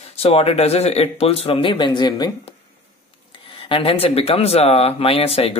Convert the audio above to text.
So what it does is it pulls from the benzene ring, and hence it becomes minus I group.